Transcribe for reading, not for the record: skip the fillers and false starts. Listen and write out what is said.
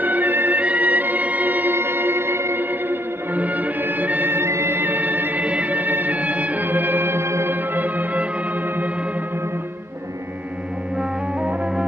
(no speech)